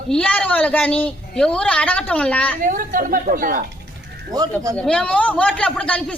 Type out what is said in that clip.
ER వాళ్ళు కానీ ఎవరు అడగటంలా. మేము ఓట్లప్పుడు కనిపిస్తాం.